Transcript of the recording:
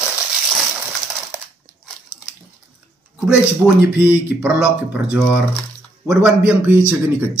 Khublei chibun ya phi ki paralok ki parajor wa da wan biang phi cha kani ka